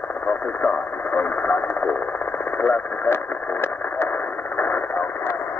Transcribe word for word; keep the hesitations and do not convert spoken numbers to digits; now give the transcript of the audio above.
Apostle died, aged ninety-four. Kalashnikov was born in Al.